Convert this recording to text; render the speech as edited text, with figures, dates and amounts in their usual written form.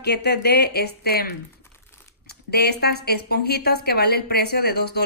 Paquete de estas esponjitas que vale el precio de $2.